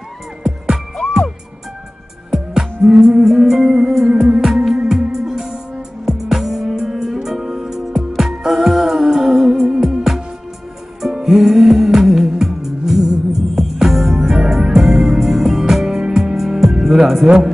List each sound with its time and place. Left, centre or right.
2.3 s music: centre